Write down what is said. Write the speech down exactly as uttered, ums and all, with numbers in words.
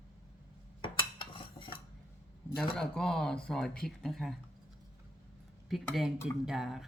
แล้วเราก็ซอยพริกนะคะ พริกแดงจินดา